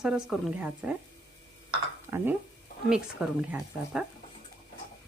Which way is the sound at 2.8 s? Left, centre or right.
Centre.